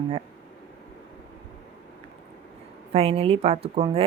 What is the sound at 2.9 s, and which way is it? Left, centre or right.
Speech, right.